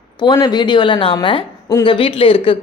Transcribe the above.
போன வீடியோவில் நாம் உங்கள் வீட்டில் இருக்க.